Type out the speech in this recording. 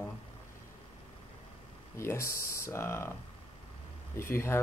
Yes, if you have